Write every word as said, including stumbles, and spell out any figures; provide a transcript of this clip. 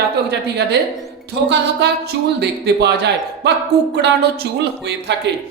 জাতক জাতিকাদের থোকা থোকা চুল দেখতে পাওয়া যায় বা কুকড়ানো চুল হয়ে থাকে।